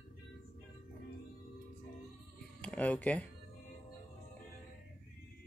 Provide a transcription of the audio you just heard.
Okay.